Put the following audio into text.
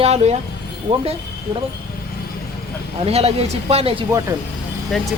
आलो या ओमडे इकडं बघ. आणि ह्याला घ्यायची पाण्याची बॉटल त्यांची.